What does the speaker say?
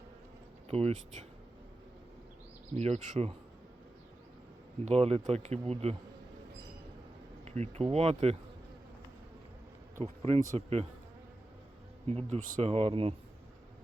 Тобто, якщо далі так і буде квітувати, то в принципі буде все гарно.